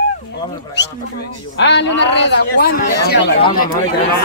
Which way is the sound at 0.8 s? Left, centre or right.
Left.